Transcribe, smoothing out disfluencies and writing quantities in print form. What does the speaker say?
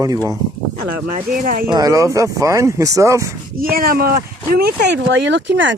Paliwo. Hello, my dear. How are you? I love that. Fine. Yourself? Yeah, I'm all right. Do me a favour while you're looking round.